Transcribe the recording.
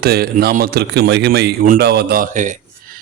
நாமத்திற்கு மகிமை உண்டாவதாக.